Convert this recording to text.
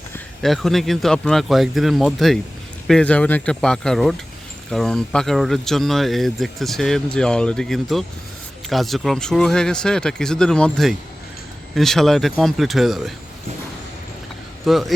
এখনই কিন্তু আপনারা কয়েকদিনের মধ্যেই পেয়ে যাবেন একটা পাকা রোড, কারণ পাকা রোডের জন্য দেখতেছেন যে অলরেডি কিন্তু কার্যক্রম শুরু হয়ে গেছে। এটা কিছুদিনের মধ্যেই ইনশাল্লাহ এটা কমপ্লিট হয়ে যাবে। তো।